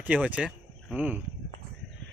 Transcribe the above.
কি হয়েছে।